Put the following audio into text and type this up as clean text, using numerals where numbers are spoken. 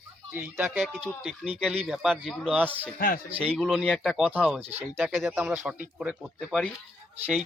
যে এইটাকে কিছু টেকনিক্যালি ব্যাপার যেগুলো আসছে সেইগুলো নিয়ে একটা কথা হয়েছে, সেইটাকে যাতে আমরা সঠিক করে করতে পারি সেই।